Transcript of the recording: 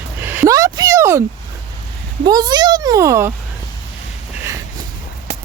Ne yapıyorsun? Bozuyor mu?